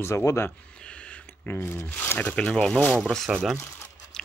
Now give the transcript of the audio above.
Завода. Это коленвал нового образца, да?